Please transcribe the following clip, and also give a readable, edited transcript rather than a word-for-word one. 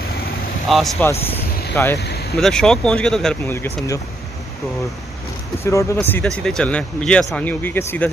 आसपास का है, मतलब शौक पहुंच गए तो घर पहुंच गए समझो। तो इसी रोड पे बस सीधा सीधा ही चलना है, ये आसानी होगी कि सीधा।